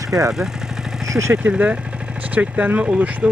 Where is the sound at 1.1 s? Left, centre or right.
Right.